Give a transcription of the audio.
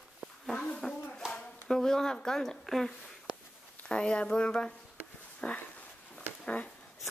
I'm a boomer, brother. Well, we don't have guns. Alright, you got a boomer, bro? Alright. Alright.